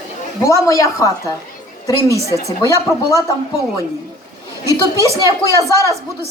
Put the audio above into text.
Була моя хата 3 місяці, бо я пробула там в полоні. І ту пісню, яку я зараз буду